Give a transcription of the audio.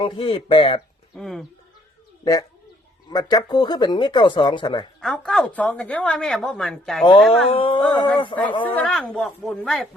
ที่ 8 เนี่ย มาจับคู่คือเป็นมี 92 ซั่นน่ะ เอา 92 กันยังว่าแม่บ่มั่นใจ อ๋อ แต่ว่า เออ ให้ซื้อล่างบวกบนไว้